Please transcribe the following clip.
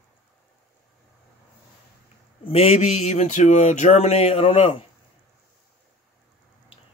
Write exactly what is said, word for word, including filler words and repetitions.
Maybe even to uh, Germany. I don't know.